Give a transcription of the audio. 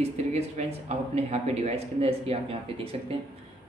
इस तरीके से फ्रेंड्स आप अपने यहाँ पे डिवाइस के अंदर इसकी आप यहाँ पे देख सकते हैं।